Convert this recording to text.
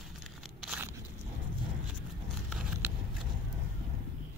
(no speech)